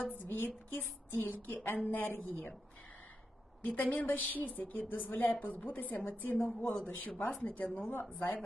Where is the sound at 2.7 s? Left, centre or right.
Left.